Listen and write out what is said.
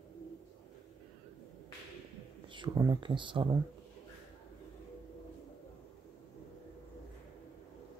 شوفوا هنا كاين الصالون.